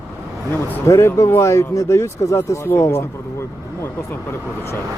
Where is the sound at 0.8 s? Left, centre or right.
Left.